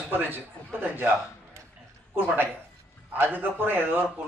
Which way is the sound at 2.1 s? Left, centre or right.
Right.